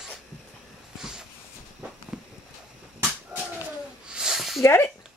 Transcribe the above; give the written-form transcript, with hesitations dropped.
You got it?